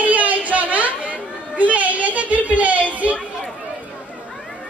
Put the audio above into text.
Yaycan'a, güveye de bir bilezik.